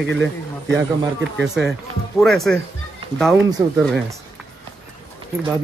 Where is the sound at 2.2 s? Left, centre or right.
Centre.